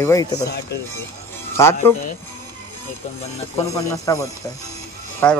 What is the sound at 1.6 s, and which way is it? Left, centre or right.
Speech, centre.